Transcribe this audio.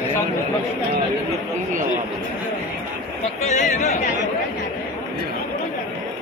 पक्का यही है ना?